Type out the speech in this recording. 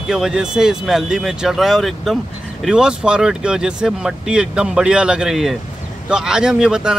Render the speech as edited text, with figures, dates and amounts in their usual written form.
के वजह से इसमें हल्दी में चढ़ रहा है और एकदम रिवर्स फॉरवर्ड की वजह से मट्टी एकदम बढ़िया लग रही है। तो आज हम ये बताना।